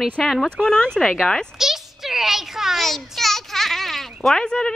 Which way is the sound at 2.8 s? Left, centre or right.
Centre.